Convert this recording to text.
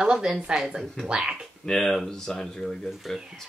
I love the inside. It's like black. Yeah, the design is really good for it. It's